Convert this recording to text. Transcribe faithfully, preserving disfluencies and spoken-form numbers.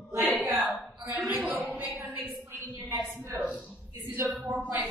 Let it go. All right, I'm gonna go quick. I'm explaining your next move. This is a four point.